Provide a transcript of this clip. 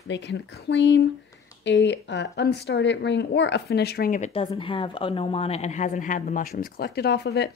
They can claim a unstarted ring or a finished ring if it doesn't have a gnome on it and hasn't had the mushrooms collected off of it.